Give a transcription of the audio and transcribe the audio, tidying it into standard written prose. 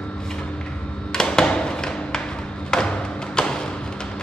(no speech)